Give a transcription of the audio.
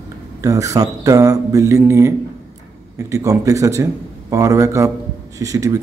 এটা 7টা বিল্ডিং নিয়ে একটি কমপ্লেক্স আছে। Power backup, CCTV.